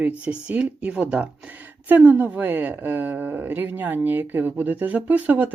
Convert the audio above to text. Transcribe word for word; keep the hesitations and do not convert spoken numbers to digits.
Сіль і вода. Це не нове е, рівняння, яке ви будете записувати.